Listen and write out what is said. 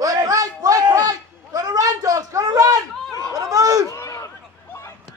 Work rate, work rate. Gotta run, dogs, gotta run. Gotta move.